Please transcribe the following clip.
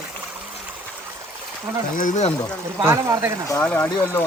ഇത് കണ്ടോ? പാലം അടി വല്ലോ.